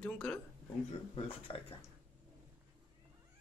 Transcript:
Donkere? Donker? Even kijken.